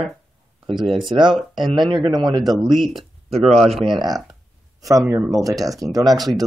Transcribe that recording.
Quickly exit out, and then you're going to want to delete the GarageBand app from your multitasking. Don't actually